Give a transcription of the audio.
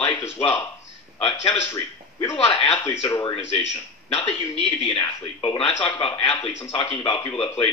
Life as well. Chemistry. We have a lot of athletes at our organization. Not that you need to be an athlete, but when I talk about athletes, I'm talking about people that play.